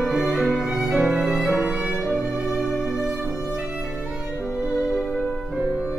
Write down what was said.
(no speech)